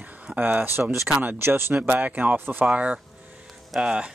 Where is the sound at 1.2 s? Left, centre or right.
Right.